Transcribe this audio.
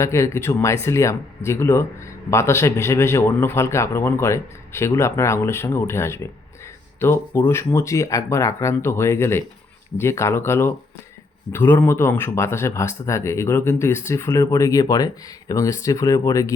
ছত্রাকের কিছু মাইসেলিয়াম যেগুলো বাতাসে ভেসে ভেসে অন্য ফলকে আক্রমণ করে, সেগুলো আপনার আঙুলের সঙ্গে উঠে আসবে। তো পুরুষ মুচি একবার আক্রান্ত হয়ে গেলে যে কালো কালো ধুলোর মতো অংশ বাতাসে ভাসতে থাকে, এগুলো কিন্তু স্ত্রী ফুলের উপরে গিয়ে পড়ে এবং স্ত্রী ফুলের উপরে গিয়ে।